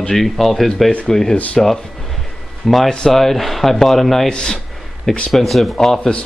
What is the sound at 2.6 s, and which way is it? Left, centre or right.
Speech, centre.